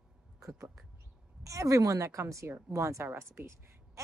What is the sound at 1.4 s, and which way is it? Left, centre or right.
A woman's voice, right.